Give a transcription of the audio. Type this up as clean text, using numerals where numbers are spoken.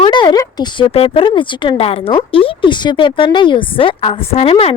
കൂടെ ഒരു ടിഷ്യൂ പേപ്പറും വെച്ചിട്ടുണ്ടായിരുന്നു. ഈ ടിഷ്യൂ പേപ്പറിന്റെ യൂസ് അവസാനമാണ്.